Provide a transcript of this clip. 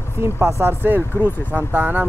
sin pasarse del cruce. Santa Ana.